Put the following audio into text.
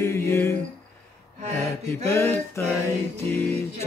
You. Happy birthday, dear.